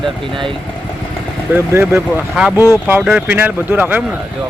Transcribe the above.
ફિનાઇલ. બે બે બે સાબુ, પાવડર, ફિનાઇલ બધું રાખો એમ ને? જો.